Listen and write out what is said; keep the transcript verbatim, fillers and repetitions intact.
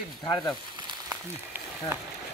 ধারে দাও। হ্যাঁ।